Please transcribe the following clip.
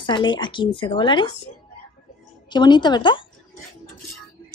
Sale a 15 dólares. Qué bonito, ¿verdad?